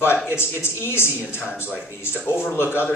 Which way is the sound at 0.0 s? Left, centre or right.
Left.